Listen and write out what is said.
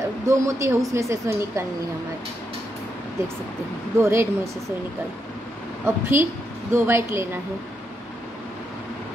दो मोती है उसमें से सुई निकालनी है हमारी, देख सकते हो दो रेड में से सुई निकाल। और फिर दो वाइट लेना है।